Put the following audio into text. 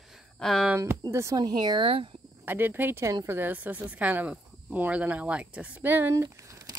This one here, I did pay 10 for this. This is kind of more than I like to spend.